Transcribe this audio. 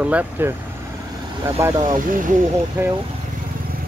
Left here, by the Wuwu Hotel.